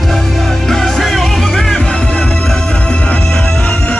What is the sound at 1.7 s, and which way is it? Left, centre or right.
Music, centre.